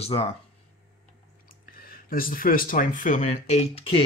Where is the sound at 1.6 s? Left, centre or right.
Left.